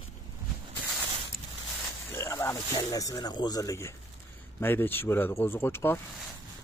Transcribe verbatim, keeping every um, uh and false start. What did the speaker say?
Mana kallasi bilan qo'ziligi. Mayda ichish bo'ladi qo'zi qo'chqor.